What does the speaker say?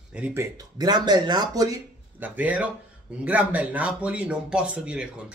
Ripeto, gran bel Napoli, davvero, un gran bel Napoli, non posso dire il contrario.